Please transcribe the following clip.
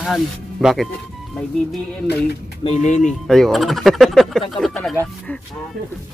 Bakit? May BBM, may Leni. Ay, oo. Saan ka ba talaga?